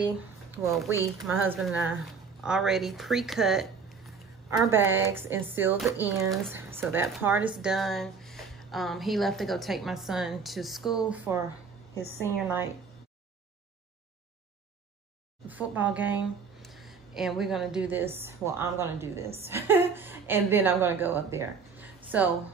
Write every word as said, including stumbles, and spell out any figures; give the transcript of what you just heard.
Well, we, my husband and I, already pre-cut our bags and sealed the ends. So that part is done. Um, he left to go take my son to school for his senior night football game. And we're gonna do this. Well, I'm gonna do this. And then I'm gonna go up there. So